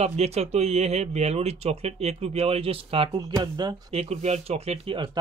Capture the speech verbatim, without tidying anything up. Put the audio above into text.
आप देख सकते हो ये है मेलोडी चॉकलेट एक रुपया वाली, जो कार्टून के अंदर एक रुपया वाली चॉकलेट की।